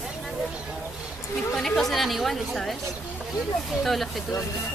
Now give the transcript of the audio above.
Mis conejos eran iguales, ¿sabes? Todos los que tuve.